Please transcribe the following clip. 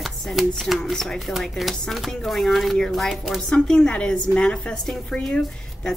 Set in stone. So I feel like there's something going on in your life or something that is manifesting for you that's